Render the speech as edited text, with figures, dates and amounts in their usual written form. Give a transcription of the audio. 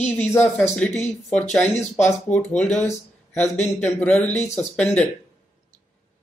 E-visa facility for Chinese passport holders has been temporarily suspended.